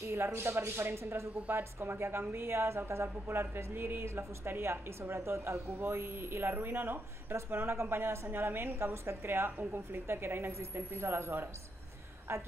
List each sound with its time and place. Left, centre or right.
0.1 s a woman's voice: right